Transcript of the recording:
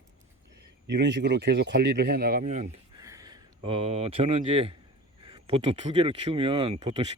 이런 식으로 계속 관리를 해 나가면 저는 이제 보통 두 개를 키우면 보통